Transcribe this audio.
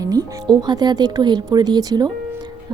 ও হাতে হাতে একটু হেল্প করে দিয়েছিল।